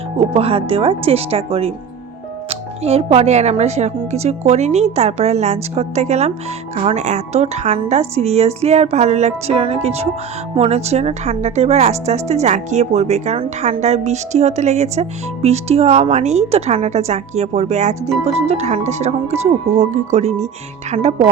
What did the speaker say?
উপহার দেওয়ার চেষ্টা করি। এরপরে আর আমরা সেরকম কিছু করিনি। তারপরে লাঞ্চ করতে গেলাম, কারণ এত ঠান্ডা সিরিয়াসলি আর ভালো লাগছিল না কিছু। মনে হচ্ছে যেন ঠান্ডাটা এবার আস্তে আস্তে জাঁকিয়ে পড়বে, কারণ ঠান্ডায় বৃষ্টি হতে লেগেছে। বৃষ্টি হওয়া মানেই তো ঠান্ডাটা জাঁকিয়ে পড়বে। এতদিন পর্যন্ত ঠান্ডা সেরকম কিছু উপভোগই করিনি, ঠান্ডা।